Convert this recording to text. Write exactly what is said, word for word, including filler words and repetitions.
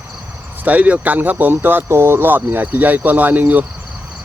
ไซส์เดียวกันครับผมแต่ว่าโตรอบนี่อาจจะใหญ่กว่าหน่อยหนึงอยู่